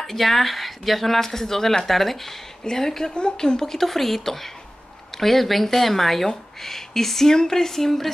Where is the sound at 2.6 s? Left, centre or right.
Centre.